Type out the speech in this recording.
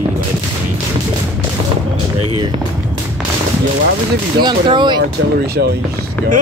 Like right here. Yo, what happens if you don't put it in the artillery shell and you just go?